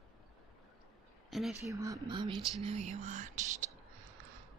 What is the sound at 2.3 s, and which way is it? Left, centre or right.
Speech, right.